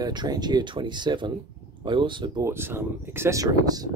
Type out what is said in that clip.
Trangia 27, I also bought some accessories.